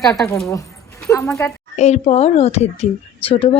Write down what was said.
Tata করবো। আমাকে। এরপর রথের দিন ছোটো।